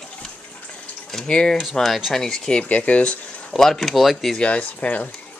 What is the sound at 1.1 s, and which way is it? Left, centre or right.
Speech, centre.